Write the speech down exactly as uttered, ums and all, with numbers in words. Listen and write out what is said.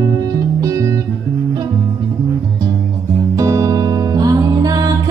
Ang